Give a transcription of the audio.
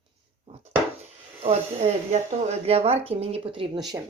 От. Для варки мені потрібно ще.